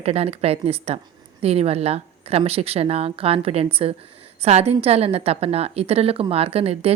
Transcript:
పెట్టడానికి ప్రయత్నిస్తాం. దీనివల్ల క్రమశిక్షణ, కాన్ఫిడెన్స్, సాధించాలన్న తపన, ఇతరులకు మార్గనిర్దేశం.